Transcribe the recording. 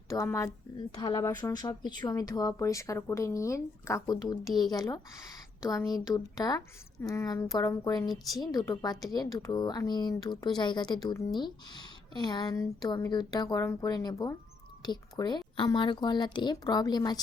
তো আমার থালা বাসন সব কিছু আমি ধোয়া পরিষ্কার করে নিয়ে কাকু দুধ দিয়ে গেল। তো আমি দুধটা গরম করে নিচ্ছি দুটো পাত্রে, আমি দুটো জায়গাতে দুধ নিই। তো আমি দুধটা গরম করে নেব ঠিক করে। আমার গলাতে প্রবলেম আছে।